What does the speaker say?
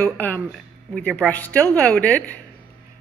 With your brush still loaded,